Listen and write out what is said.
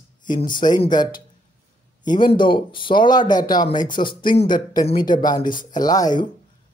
in saying that even though solar data makes us think that 10-meter band is alive,